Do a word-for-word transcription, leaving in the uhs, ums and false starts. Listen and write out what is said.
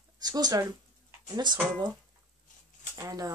School started, and it's horrible. And, uh,